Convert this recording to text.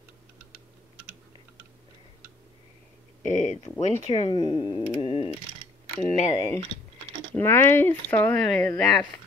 Is Winter Melon. You might saw him in the last.